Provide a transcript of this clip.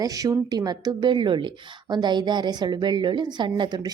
ಶುಂಠಿ ಮತ್ತು ಬೆಳ್ಳುಳ್ಳಿ, ಒಂದು 5-6 ಎಸಳು ಬೆಳ್ಳುಳ್ಳಿ, ಒಂದು ಸಣ್ಣ ತುಂಡು.